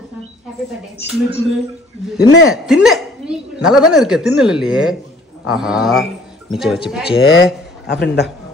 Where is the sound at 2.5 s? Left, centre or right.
Centre.